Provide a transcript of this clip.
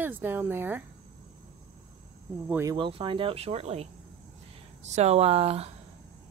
Is down there. We will find out shortly. So,